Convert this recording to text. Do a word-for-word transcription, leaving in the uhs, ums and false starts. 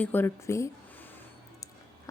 ಹೊರಟ್ವಿ.